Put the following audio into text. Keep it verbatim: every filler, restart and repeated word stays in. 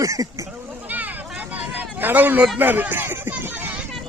கடவுள் நொட்டினாரு.